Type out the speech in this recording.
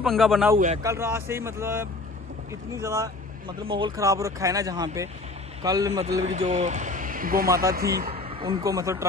पंगा बना हुआ है। कल रात से ही मतलब इतनी ज़्यादा मतलब माहौल ख़राब रखा है ना, जहाँ पे कल मतलब कि जो गौ माता थी उनको मतलब ट्रक।